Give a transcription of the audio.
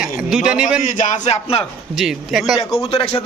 দুইটা নেবেন। যা আছে আপনার। জি, একটা কবুতর একসাথে।